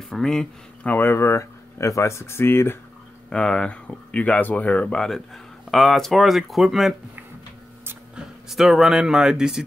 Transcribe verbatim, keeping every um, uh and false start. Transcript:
For me. However, if I succeed, uh, you guys will hear about it. Uh, as far as equipment, still running my D C.